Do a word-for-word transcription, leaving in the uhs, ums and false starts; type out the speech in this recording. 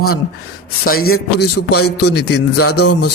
सहाय्यक पोलीस उपायुक्त नितीन जाधव.